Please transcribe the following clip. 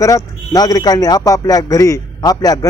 करत नागरिकांनी आपापल्या घरी आपल्या.